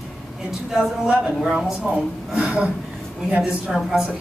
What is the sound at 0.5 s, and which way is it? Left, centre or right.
Speech, centre.